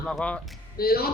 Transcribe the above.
เราก็